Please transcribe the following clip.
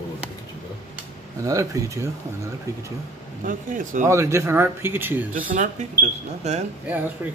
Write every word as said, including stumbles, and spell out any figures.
Pikachu, though. Another Pikachu. Another Pikachu. Okay, so... Oh, they're different art Pikachus. Different art Pikachus. Not bad. Yeah, that's pretty